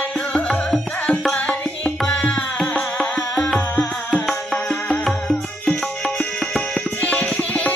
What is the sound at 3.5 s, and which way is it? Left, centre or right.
Music, left.